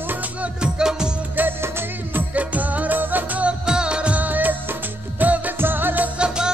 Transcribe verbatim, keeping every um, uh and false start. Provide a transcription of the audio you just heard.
ڏک مون کي ڏنئي، مون کي ڪارو وڳو پارائي تو وساريو.